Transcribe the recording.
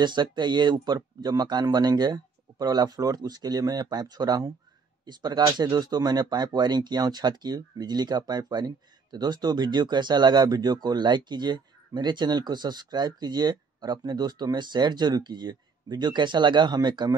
देख सकते हैं ये ऊपर जब मकान बनेंगे ऊपर वाला फ्लोर, उसके लिए मैं पाइप छोड़ा हूँ। इस प्रकार से दोस्तों मैंने पाइप वायरिंग किया हूँ छत की, बिजली का पाइप वायरिंग। तो दोस्तों वीडियो कैसा लगा, वीडियो को लाइक कीजिए, मेरे चैनल को सब्सक्राइब कीजिए और अपने दोस्तों में शेयर जरूर कीजिए। वीडियो कैसा लगा हमें कमेंट।